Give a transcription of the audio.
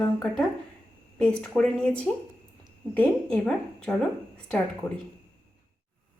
লঙ্কাটা পেস্ট করে নিয়েছি। দেন এবার চলো স্টার্ট করি।